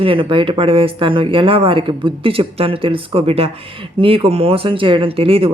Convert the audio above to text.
నేను బయటపడవేస్తాను, ఎలా వారికి బుద్ధి చెప్తానో తెలుసుకో బిడ్డ. నీకు మోసం చేయడం తెలియదు.